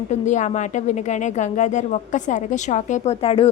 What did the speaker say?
అంటుంది. ఆ మాట వినగానే గంగాధర్ ఒక్కసారిగా షాక్ అయిపోతాడు.